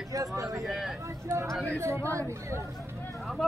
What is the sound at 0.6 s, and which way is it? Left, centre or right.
Speech, centre.